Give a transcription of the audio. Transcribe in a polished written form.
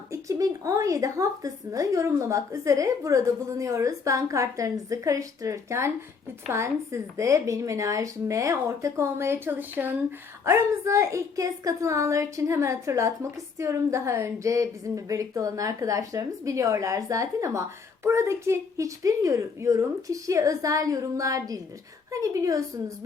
2017 haftasını yorumlamak üzere burada bulunuyoruz. Ben kartlarınızı karıştırırken lütfen siz de benim enerjime ortak olmaya çalışın. Aramıza ilk kez katılanlar için hemen hatırlatmak istiyorum. Daha önce bizimle birlikte olan arkadaşlarımız biliyorlar zaten ama buradaki hiçbir yorum kişiye özel yorumlar değildir. Hani biliyorsunuz.